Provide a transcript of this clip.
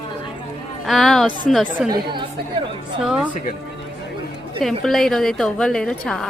వస్తుంది వస్తుంది. సో టెంపుల్లో ఈరోజు అయితే ఎవ్వరు లేరు. చాలా.